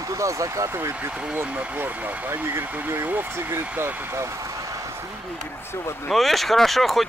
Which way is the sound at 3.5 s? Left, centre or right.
Right.